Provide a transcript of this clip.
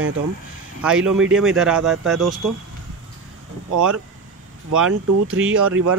हैं तो हम high low medium इधर आ जाता है दोस्तों, और 1 2 3 और रिवर्स।